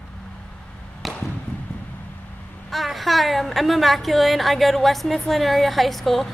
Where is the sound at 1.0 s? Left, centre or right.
Centre.